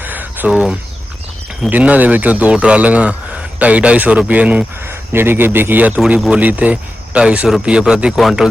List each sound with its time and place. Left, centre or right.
0.0 s a sound: right
0.5 s speech: centre
1.7 s speech: right
4.9 s a man's voice: right; by 8.2 s centre
8.2 s speech: centre